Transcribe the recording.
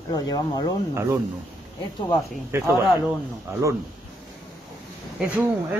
Lo llevamos al horno. Al horno. Esto va así. Ahora Esto va así. Al horno. Al horno. Jesús,